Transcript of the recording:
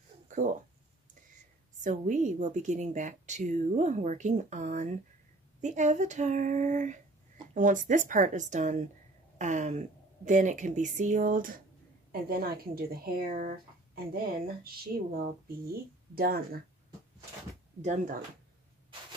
Cool. So we will be getting back to working on the avatar. And once this part is done, then it can be sealed, and then I can do the hair, and then she will be done. Done, done.